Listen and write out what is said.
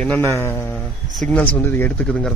என்னென்ன சிக்னல்ஸ் வந்து இது எடுத்துக்குதுங்கிறத.